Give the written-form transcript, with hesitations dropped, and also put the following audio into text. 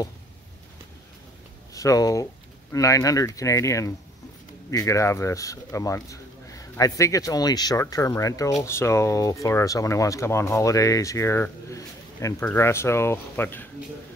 So 900 Canadian, you could have this a month. I think it's only short-term rental, so for someone who wants to come on holidays here in Progreso, but